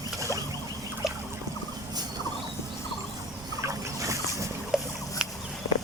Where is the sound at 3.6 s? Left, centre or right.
Right.